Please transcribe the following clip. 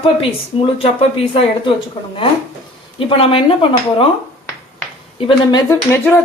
சப்பை piece, முழு சப்பை பீஸாக எடுத்து வச்சுக்கணுங்க. இப்போ நம்ம என்ன பண்ண போகிறோம், இப்போ இந்த மெஜுரா